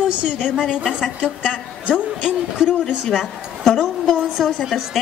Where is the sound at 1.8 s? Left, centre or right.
Centre.